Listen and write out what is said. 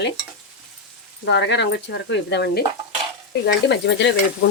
దోరగా రంగు వచ్చే వరకు వేపుదామండి. ఇగంటి మధ్య మధ్యలో వేపుకుంటూ.